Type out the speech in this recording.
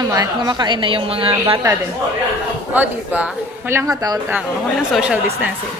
Naman, kumakain na yung mga bata din. O, di ba? Walang katao-tao. Walang social distancing.